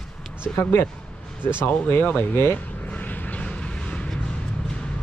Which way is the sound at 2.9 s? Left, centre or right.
Left.